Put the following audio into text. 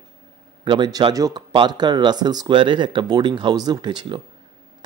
গ্রামের যাজক পার্কার রাসেল স্কোয়ারের একটা বোর্ডিং হাউসে উঠেছিল।